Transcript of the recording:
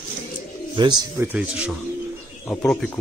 Vezi? Uite aici așa. Apropii cu.